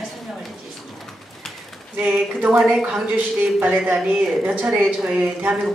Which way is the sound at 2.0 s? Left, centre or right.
Centre.